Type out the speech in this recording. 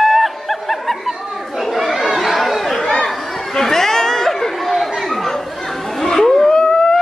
Damn!